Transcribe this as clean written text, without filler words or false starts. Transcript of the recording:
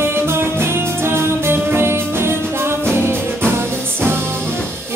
Our kingdom and reign without fear. Pardon song.